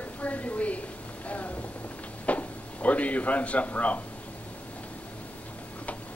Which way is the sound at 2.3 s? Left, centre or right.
Left.